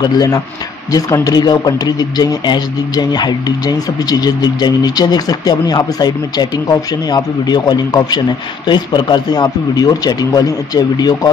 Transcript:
कर लेना। जिस कंट्री का वो कंट्री दिख जाएंगे, एज दिख जाएंगे, हाइट दिख जाएंगे, सभी चीज़ें दिख जाएंगी। नीचे देख सकते हैं अपने यहाँ पे साइड में चैटिंग का ऑप्शन है, यहाँ पे वीडियो कॉलिंग का ऑप्शन है। तो इस प्रकार से यहाँ पे वीडियो और chatting calling, video call.